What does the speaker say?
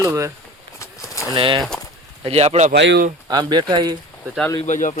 અને હજી આપણા ભાઈઓ આમ બેઠા છે, તો ચાલો એ બાજુ આપણે.